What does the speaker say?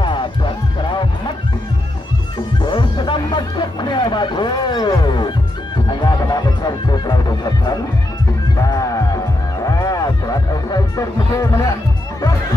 ទាត់ក្រោមម៉ាត់ ស្ដាំបាត់ជុកគ្នា បាទ ធ្វើអញ្ញាកណ្ដាលទៅខ្ញុំគូត្រូវទៅស្ថិន បាទ ប្រាប់ឲ្យស្អីទុកមកគេម្នាក់។